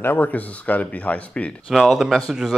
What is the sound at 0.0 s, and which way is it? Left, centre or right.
Speech, left.